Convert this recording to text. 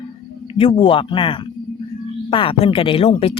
อยู่บวกน้ำ ป้าเพิ่นก็ได้ลงไปจ